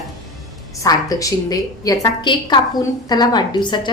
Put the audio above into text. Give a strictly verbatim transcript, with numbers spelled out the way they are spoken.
सार्थक शिंदे याचा केक कापून त्याला वाढदिवसाच्या.